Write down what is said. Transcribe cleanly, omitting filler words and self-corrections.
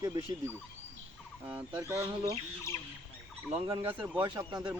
বেশি দিবে। তার কারণ হলো লঙ্গান গাছের বয়স আপনাদের।